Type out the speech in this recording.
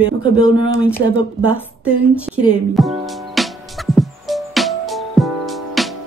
Meu cabelo normalmente leva bastante creme.